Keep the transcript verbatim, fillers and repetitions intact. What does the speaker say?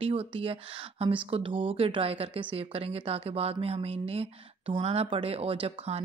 होती है। हम इसको धो के ड्राई करके सेव करेंगे ताकि बाद में हमें इन्हें धोना ना पड़े और जब खाने।